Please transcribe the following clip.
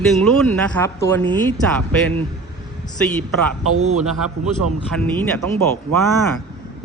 หนึ่งรุ่นนะครับ ตัวนี้จะเป็น 4 ประตูนะครับคุณผู้ชมคันนี้เนี่ยต้องบอกว่า